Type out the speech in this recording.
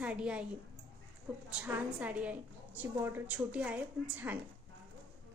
साडी आहे, खूप छान साडी आहे. ची बॉर्डर छोटी आहे पण छान आहे.